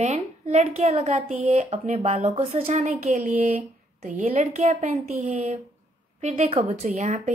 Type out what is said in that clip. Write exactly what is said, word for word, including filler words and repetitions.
Band लड़कियां लगाती है अपने बालों को सजाने के लिए, तो ये लड़कियां पहनती है। फिर देखो बच्चों, यहाँ पे।